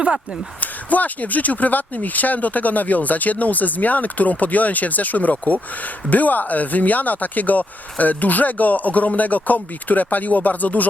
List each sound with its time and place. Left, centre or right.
0.6 s speech: left